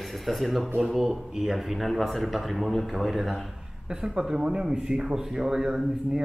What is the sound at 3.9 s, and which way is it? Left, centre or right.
Speech, centre.